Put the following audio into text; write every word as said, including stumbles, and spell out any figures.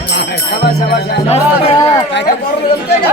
शाबास, शाबास, शाबास. या पोराला जमतंय का?